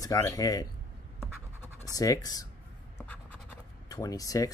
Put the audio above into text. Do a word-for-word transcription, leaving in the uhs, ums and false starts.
It's got a hit. six, twenty-six.